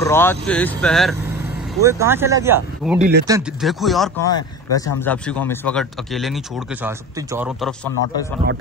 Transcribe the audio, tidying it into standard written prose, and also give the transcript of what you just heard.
रात के इस पहर वो कहाँ चला गया, ढूंढ ही लेते हैं। देखो यार कहाँ है। वैसे हमजा हबशी को हम इस वक्त अकेले नहीं छोड़ के जा सकते, चारों तरफ सन्नाटा ही सन्नाटा।